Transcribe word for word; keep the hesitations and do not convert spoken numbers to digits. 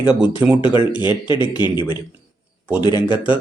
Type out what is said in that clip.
ബുദ്ധിമുട്ടുകൾ ഏറ്റെടുക്കേണ്ടി വരും. പൊതുരംഗത്ത്.